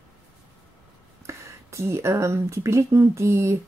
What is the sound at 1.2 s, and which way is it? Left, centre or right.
Speech, right.